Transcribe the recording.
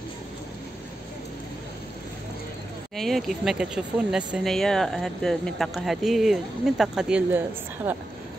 هنايا كيف ما كتشوفوا الناس هنايا، هاد المنطقة هذه منطقة ديال الصحراء.